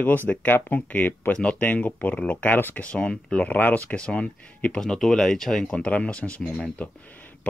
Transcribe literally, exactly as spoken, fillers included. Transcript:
De Capcom que pues no tengo por lo caros que son, lo raros que son, y pues no tuve la dicha de encontrármelos en su momento.